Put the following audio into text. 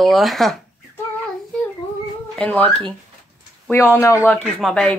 And Lucky. We all know Lucky's my baby.